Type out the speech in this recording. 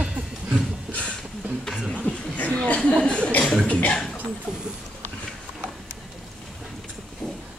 Ok.